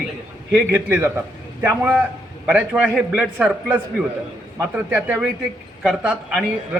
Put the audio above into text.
हे घेतले जातात. त्यामुळं बऱ्याच वेळा हे ब्लड सरप्लस बी होतं, मात्र त्या त्यावेळी ते करतात आणि.